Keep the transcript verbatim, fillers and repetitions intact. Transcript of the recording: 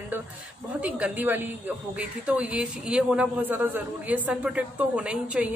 बहुत ही गंदी वाली हो गई थी। तो ये ये होना बहुत ज़्यादा ज़रूरी है। सन प्रोटेक्ट तो होना ही चाहिए।